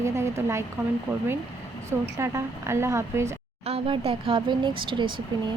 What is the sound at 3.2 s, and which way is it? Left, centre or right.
Speech, right.